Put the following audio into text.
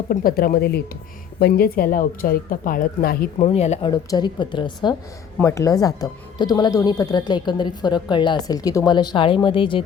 आपण पत्रामध्ये लिहितो. म्हणजेच याला औपचारिकता पाळत नाहीत, म्हणून याला अनौपचारिक पत्र असं म्हटलं जातं. तर तुम्हाला दोन्ही पत्रातला एकंदरीत फरक कळला असेल की तुम्हाला शाळेमध्ये जे.